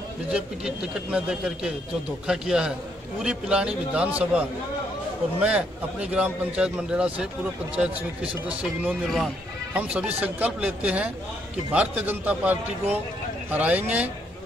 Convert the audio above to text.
BJP की ticket न दे करके जो धोखा किया है, पूरी पिलानी विधानसभा और मैं अपनी ग्राम पंचायत मंडेड़ा से पूर्व पंचायत समिति सदस्य विनोद निर्वाण, हम सभी संकल्प लेते हैं कि भारतीय जनता पार्टी को हराएंगे।